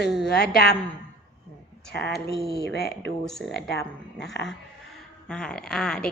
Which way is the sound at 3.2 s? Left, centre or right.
Centre.